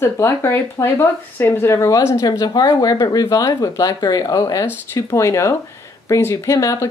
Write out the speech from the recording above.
The BlackBerry Playbook, same as it ever was in terms of hardware, but revived with BlackBerry OS 2.0, brings you PIM.